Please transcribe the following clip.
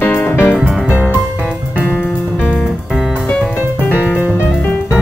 (no speech)